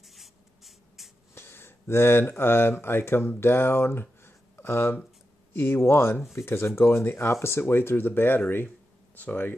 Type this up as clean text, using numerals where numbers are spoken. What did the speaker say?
Then I come down E1 because I'm going the opposite way through the battery. So I